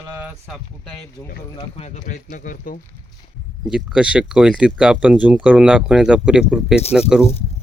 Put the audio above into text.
मला साप कुठं आहे झूम करून दाखवण्याचा प्रयत्न करतो. जितकं शक्य होईल तितकं आपण झूम करून दाखवण्याचा पुरेपूर प्रयत्न करू.